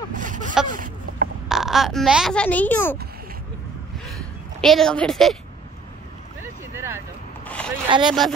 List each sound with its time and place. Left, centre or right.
0.1 s a sound: right
1.5 s a child's voice: centre
4.6 s a child's voice: centre
6.4 s boat: centre
7.4 s a sound: centre
7.9 s speech: centre